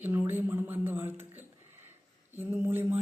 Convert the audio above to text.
என்னுடைய மனமார்ந்த வாழ்த்துக்கள். இந்த மூலியமாக.